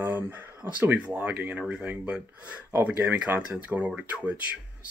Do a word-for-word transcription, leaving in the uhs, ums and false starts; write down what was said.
Um, I'll still be vlogging and everything, but all the gaming content's going over to Twitch.